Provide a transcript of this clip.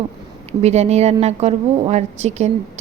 বিরিয়ানি রান্না করব আর চিকেন।